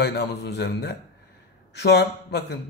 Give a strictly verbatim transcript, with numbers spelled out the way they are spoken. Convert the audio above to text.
Kaynağımızın üzerinde. Şu an bakın.